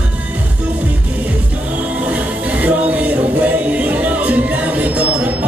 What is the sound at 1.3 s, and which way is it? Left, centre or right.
Music, right.